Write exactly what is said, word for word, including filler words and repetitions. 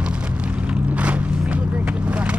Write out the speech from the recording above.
People drink this.